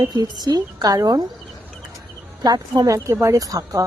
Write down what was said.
ফিরছি, কারণ প্ল্যাটফর্ম একেবারে ফাঁকা।